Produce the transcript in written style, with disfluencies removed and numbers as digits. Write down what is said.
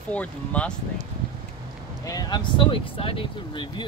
Ford Mustang. And I'm so excited to review.